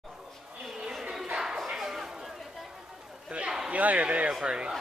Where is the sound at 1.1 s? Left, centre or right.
Centre.